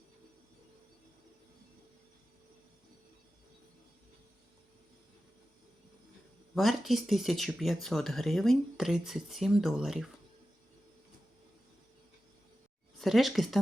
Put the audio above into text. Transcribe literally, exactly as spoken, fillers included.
Вартість тисяча п'ятсот гривень, тридцять сім доларів. Сережки.